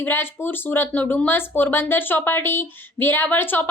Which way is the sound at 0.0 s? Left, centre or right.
Left.